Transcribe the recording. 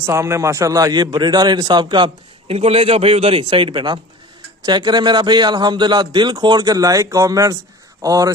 सामने माशाल्लाह ये ब्रीडर है साहब का, इनको ले जाओ भाई उधर ही साइड पे ना। चेक करें मेरा भाई, अल्हम्दुलिल्लाह दिल खोल के लाइक कमेंट्स और।